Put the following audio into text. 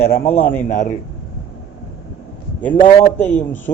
ரமலானின் அருள் எல்லாத்தையும்.